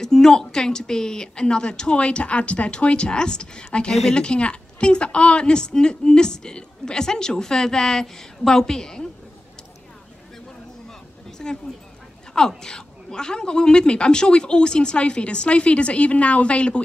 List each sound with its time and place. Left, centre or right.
0.0 s a woman's voice: centre
11.2 s a sound: centre
12.4 s a woman's voice: centre